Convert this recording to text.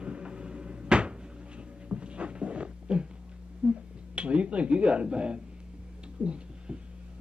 Well, you think you got it bad.